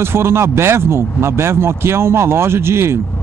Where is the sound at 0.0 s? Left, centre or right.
Right.